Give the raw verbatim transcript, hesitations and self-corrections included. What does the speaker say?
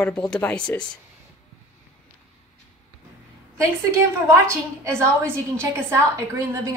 Portable devices. Thanks again for watching. As always, you can check us out at green living.